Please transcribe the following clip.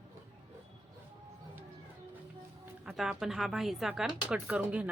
आता आपण हा बाहीचा आकार कट करून घेणार.